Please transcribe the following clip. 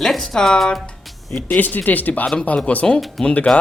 Let's start. ఈ tasty tasty బాదం పాల కోసం ముందుగా